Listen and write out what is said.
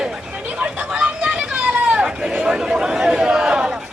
പട്ടിണി കൊണ്ട് പുളഞ്ഞൊരു കാലം.